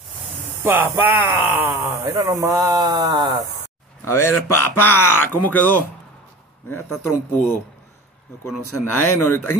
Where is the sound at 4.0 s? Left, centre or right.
Left.